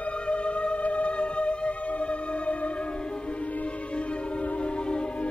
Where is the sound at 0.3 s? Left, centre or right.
Left.